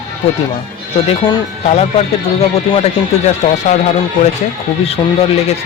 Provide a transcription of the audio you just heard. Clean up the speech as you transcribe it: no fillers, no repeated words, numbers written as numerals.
প্রতিমা। তো দেখুন, টালার পার্কের দুর্গা প্রতিমাটা কিন্তু জাস্ট অসাধারণ করেছে, খুবই সুন্দর লেগেছে।